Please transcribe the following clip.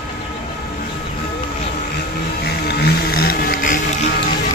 (no speech)